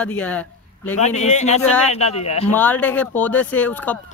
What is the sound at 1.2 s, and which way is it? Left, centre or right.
Speech, left.